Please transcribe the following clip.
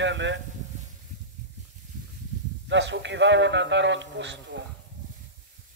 Zasługiwało na dar odpustu.